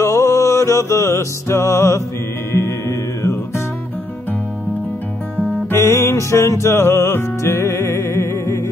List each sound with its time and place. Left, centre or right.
0.0 s music: left
5.7 s music: left